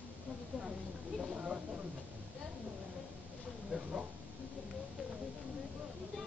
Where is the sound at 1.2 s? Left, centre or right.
Right.